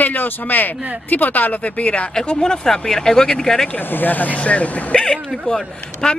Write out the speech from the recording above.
Τελειώσαμε. Ναι. Τίποτα άλλο δεν πήρα. Εγώ μόνο αυτά πήρα. Εγώ και την καρέκλα πήγα, να ξέρετε. Λοιπόν, πάμε.